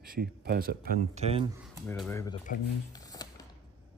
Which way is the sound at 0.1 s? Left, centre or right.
Right.